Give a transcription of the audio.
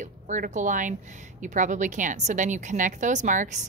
vertical line? You probably can't. So then you connect those marks.